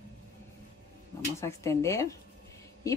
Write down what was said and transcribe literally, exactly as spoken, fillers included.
Vamos a extender. Y